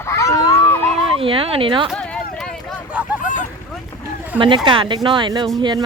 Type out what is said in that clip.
ອີຫຍັງอันนี้เนาะ บรรยากาศเด็กน้อยเริ่มเรียน.